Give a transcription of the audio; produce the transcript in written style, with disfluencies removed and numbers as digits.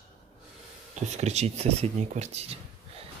Хтось кричить в соседней квартире.